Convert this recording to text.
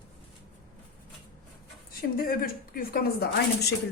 Şimdi öbür yufkamızı da aynı bu şekilde.